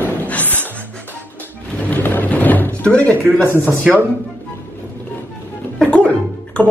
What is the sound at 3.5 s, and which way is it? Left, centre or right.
Speech, right.